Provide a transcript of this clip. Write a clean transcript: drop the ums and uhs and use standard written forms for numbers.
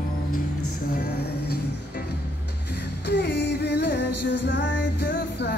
Inside. Baby, let's just light the fire.